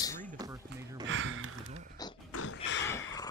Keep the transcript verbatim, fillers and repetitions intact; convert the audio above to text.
Read the first major working resort.